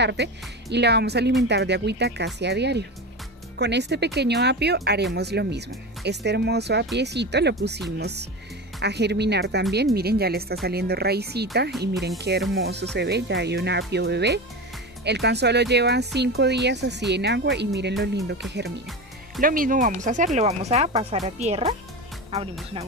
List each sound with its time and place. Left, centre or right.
0.0 s speech: right
19.4 s speech: right